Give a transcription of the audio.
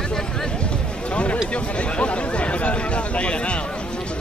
Chabón repitió jardín posta. Está ganado.